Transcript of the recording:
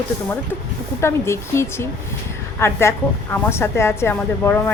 তো তোমাদের তো পুকুরটা আমি দেখিয়েছি। আর দেখো আমার সাথে আছে আমাদের বড়।